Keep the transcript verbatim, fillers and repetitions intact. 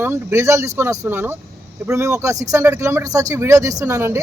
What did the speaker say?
బ్రీజాలు తీసుకొని వస్తున్నాను. ఇప్పుడు మేము ఒక six hundred kilometres వచ్చి వీడియో తీస్తున్నానండి.